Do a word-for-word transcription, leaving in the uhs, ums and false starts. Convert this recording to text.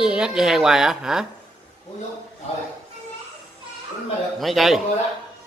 Ngắt dây hè hoài hả? Hả? Mấy cây?